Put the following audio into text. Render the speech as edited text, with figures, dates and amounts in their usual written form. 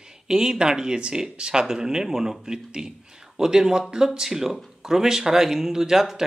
এই দাঁড়িয়েছে সাধারণের মনোবৃত্তি। ওদের মতলব ছিল ক্রমে সারা হিন্দু জাতটা।